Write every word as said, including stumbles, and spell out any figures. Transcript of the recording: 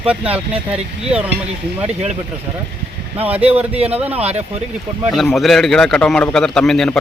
ಇಪ್ಪತ್ನಾಲ್ಕನೇ ತಾರೀಕಿಗೆ ಅವ್ರು ನಮಗೆ ಹಿಂಗೆ ಮಾಡಿ ಹೇಳಿಬಿಟ್ರು ಸರ್. ನಾವು ಅದೇ ವರದಿ ಏನದ ನಾವು ಆರ್ ಎಫ್ ಅವ್ರಿಗೆ ರಿಪೋರ್ಟ್ ಮಾಡಿ. ಅಂದ್ರೆ ಮೊದಲೆರಡು ಗಿಡ ಕಟಾವು ಮಾಡ್ಬೇಕಾದ್ರೆ ತಮ್ಮಿಂದ ಏನು?